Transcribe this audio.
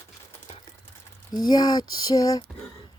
Ja cię.